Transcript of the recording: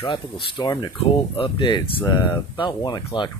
Tropical Storm Nicole updates. About 1 o'clock.